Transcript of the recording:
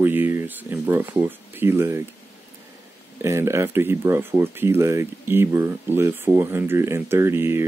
Years and brought forth Peleg. And after he brought forth Peleg, Eber lived 430 years.